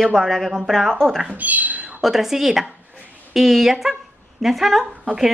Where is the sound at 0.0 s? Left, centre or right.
Centre.